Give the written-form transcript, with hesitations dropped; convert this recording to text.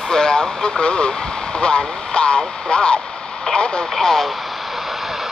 0 degrees, 15 knots, CAVOK.